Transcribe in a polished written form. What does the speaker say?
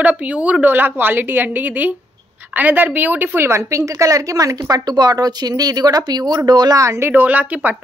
కూడా ప్యూర్ డోలా క్వాలిటీ అండి ఇది. Another beautiful one, pink కలర్కి మనకి పట్టు బార్డర్ వచ్చింది. ఇది కూడా ప్యూర్ డోలా అండి. డోలాకి పట్టు.